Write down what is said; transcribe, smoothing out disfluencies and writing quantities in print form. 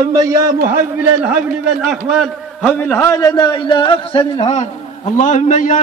Ya muhavvilel havli vel ahval havvil halena ila ahsenil hal. Allahümme ya.